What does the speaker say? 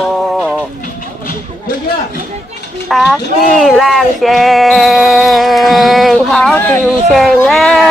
Ác chi làng chèn háo thiu chèn.